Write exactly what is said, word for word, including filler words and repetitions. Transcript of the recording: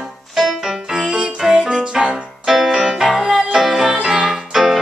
He played the drum. La la la la la.